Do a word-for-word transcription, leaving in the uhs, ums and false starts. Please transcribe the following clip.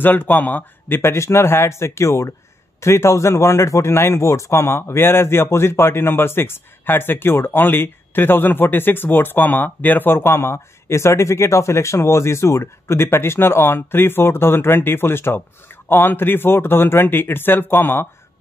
Result, comma, the petitioner had secured three thousand one hundred forty-nine votes, comma, whereas the opposite party number six had secured only three thousand forty-six votes, comma, therefore, comma, a certificate of election was issued to the petitioner on three four two thousand twenty full stop. On three four two thousand twenty itself, comma,